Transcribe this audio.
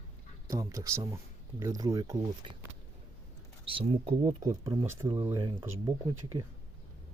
Там так само для другої колодки. Саму колодку от промастили легенько збоку тільки.